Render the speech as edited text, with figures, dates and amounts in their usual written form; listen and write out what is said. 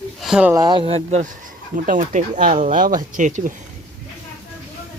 আল্লাহ একবার মোটামুটি আল্লাহ বাচ্চা।